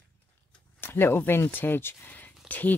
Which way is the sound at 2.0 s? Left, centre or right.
Left.